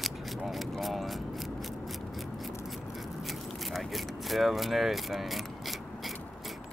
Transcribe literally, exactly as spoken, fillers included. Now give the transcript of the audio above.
Keep on going. I get the tail and everything.